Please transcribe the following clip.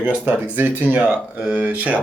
Gösterdik. Zeytinyağı şey.